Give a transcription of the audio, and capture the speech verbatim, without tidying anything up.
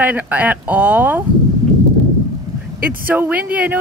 At, at all? It's so windy, I know.